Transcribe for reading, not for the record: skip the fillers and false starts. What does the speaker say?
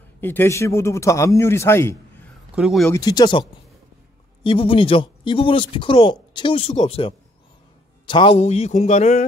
이 대시보드부터 앞유리 사이, 그리고 여기 뒷좌석 이 부분이죠. 이 부분은 스피커로 채울 수가 없어요. 좌우 이 공간을